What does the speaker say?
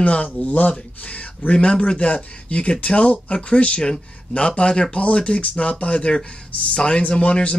Not loving. Remember that you could tell a Christian not by their politics, not by their signs and wonders and